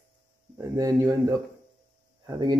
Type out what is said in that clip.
And then you end up having an